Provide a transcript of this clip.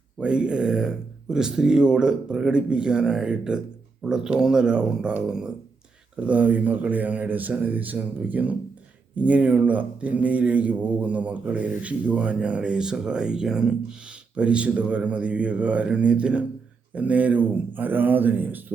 ഒരു സ്ത്രീയോട് പ്രകടിപ്പിക്കാനായിട്ട് ഉള്ള തോന്നലാണ് ഉണ്ടാകുന്നത്. കർത്താവ്, ഈ മക്കളെ അങ്ങയുടെ സന്നിധി സമർപ്പിക്കുന്നു. ഇങ്ങനെയുള്ള തിന്മയിലേക്ക് പോകുന്ന മക്കളെ രക്ഷിക്കുവാൻ ഞങ്ങളെ സഹായിക്കണമേ. പരിശുദ്ധ പരമദിവ്യകാരുണ്യത്തിന് എന്നേരവും ആരാധനയും.